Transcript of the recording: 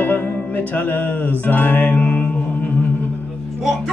Metaller sein.